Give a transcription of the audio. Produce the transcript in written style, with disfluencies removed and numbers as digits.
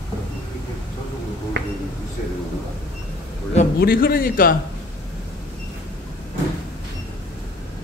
이렇게 저속으로 돌고 있어야 되는구나. 그러니까 물이 흐르니까.